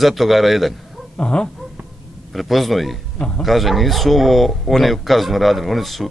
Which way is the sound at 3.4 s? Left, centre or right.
Centre.